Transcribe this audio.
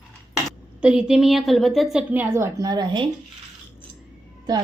तर इथे मी या खलबत्त्यात चटणी आज वाटणार आहे. तर.